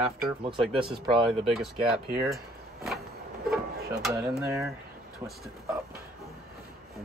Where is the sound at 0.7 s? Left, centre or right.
Centre.